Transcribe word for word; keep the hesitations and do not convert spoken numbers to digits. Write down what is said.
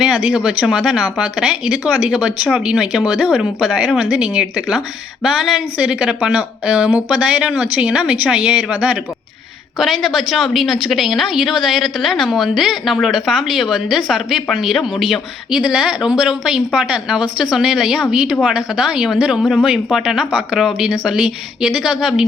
அதிகபட்சமாக தான் நான் பார்க்குறேன். இதுக்கும் அதிகபட்சம் அப்படின்னு வைக்கும்போது ஒரு முப்பதாயிரம் வந்து நீங்கள் எடுத்துக்கலாம். பேலன்ஸ் இருக்கிற பணம் முப்பதாயிரம்னு வச்சிங்கன்னா மிச்சம் ஐயாயிரம் ரூபா தான் இருக்கும். குறைந்தபட்சம் அப்படின்னு வச்சுக்கிட்டிங்கன்னா இருபதாயிரத்தில் நம்ம வந்து நம்மளோட ஃபேமிலியை வந்து சர்வே பண்ணிட முடியும். இதில் ரொம்ப ரொம்ப இம்பார்ட்டன்ட், நான் ஃபஸ்ட்டு சொன்னேன் இல்லையா, வீட்டு வாடகை தான் இங்கே வந்து ரொம்ப ரொம்ப இம்பார்ட்டண்ட்டாக பார்க்குறோம் அப்படின்னு சொல்லி. எதுக்காக அப்படின்னு.